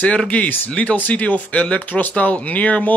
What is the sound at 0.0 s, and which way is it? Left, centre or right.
Speech, left.